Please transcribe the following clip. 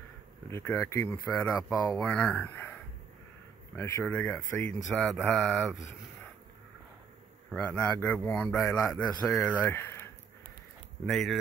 Just gotta keep them fed up all winter. Make sure they got feed inside the hives. Right now, a good warm day like this here, they need it.